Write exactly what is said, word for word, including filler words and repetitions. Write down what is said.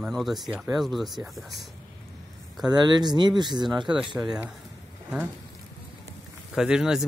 Ben o da siyah beyaz, bu da siyah beyaz. Kaderleriniz niye bir sizin arkadaşlar ya? Ha? Kaderin azim.